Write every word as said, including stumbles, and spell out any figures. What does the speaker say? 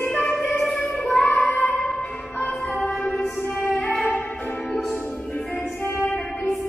Też przez mgłę oddalamy się, już nie widzę cię tak blisko.